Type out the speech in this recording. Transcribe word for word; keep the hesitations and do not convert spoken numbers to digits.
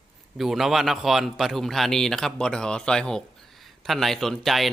อยู่นวนครปทุมธานีนะครับบตทซอย หก ท่านไหนสนใจ